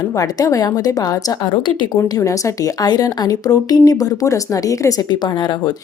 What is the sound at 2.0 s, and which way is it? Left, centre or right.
A woman's voice, left.